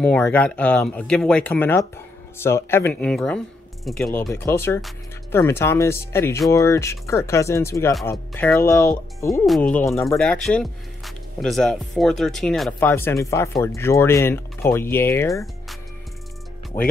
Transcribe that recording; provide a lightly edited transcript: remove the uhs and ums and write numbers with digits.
More. I got a giveaway coming up. So Evan Ingram, get a little bit closer. Thurman Thomas, Eddie George, Kirk Cousins. We got a parallel, ooh, little numbered action. What is that? 413 out of 575 for Jordan Poyer. We